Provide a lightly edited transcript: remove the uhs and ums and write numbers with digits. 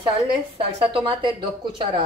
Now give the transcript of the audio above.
Echarle salsa tomate 2 cucharadas.